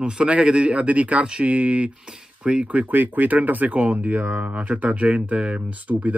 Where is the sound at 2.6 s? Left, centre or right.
Right.